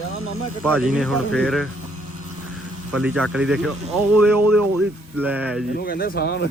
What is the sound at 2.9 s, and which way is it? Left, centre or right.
Speech, centre.